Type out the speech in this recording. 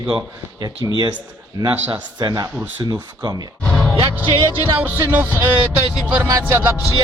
Jakim jest nasza scena Ursynów w Komie. Jak się jedzie na Ursynów, to jest informacja dla przyjezdnych.